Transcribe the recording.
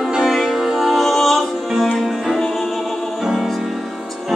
Wrinkle your nose.